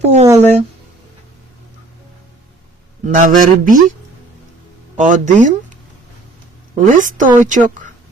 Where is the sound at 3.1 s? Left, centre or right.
Right.